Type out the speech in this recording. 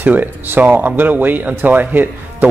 To it. So I'm going to wait until I hit the